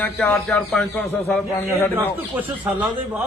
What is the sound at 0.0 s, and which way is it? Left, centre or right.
A man's voice, centre.